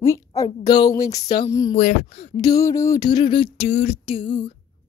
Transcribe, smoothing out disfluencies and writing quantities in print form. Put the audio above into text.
We are going somewhere. Do do do do do do do.